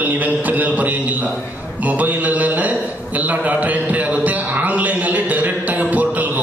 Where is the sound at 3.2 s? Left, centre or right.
Right.